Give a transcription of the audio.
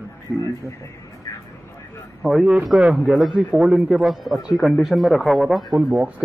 ठीक है सर। और ये एक गैलेक्सी फोल्ड इनके पास अच्छी कंडीशन में रखा हुआ था, फुल बॉक्स।